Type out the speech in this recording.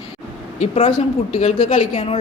ഇപ്രാവശ്യം കുട്ടികൾക്ക് കളിക്കാനുള്ള.